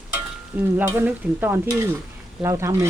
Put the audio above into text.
เราก็นึกถึงตอนที่เราทำให